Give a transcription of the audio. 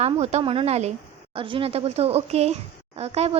काम होतं म्हणून आले. अर्जुन आता बोलतो, ओके, काय बोल.